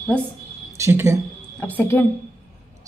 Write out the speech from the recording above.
बस। ठीक है। अब सेकंड।